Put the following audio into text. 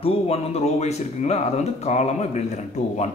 2 1 வந்து row wise இருக்குங்களா, அதை வந்து காலமாக இப்படி எழுதுறேன் 2 1.